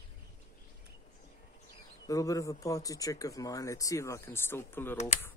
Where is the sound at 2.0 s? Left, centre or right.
Centre.